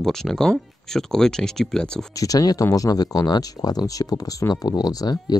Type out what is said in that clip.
Bocznego w środkowej części pleców. Ćwiczenie to można wykonać, kładąc się po prostu na podłodze.